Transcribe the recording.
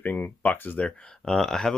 Boxes there. I have a